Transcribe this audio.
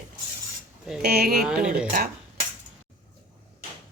തേങ്ങ ഇട്ട് കൊടുക്കാം.